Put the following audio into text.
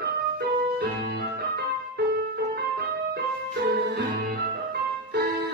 (no speech)